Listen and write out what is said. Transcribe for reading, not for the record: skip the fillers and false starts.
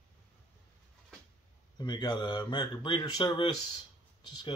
Then we got a American Breeder Service. Just got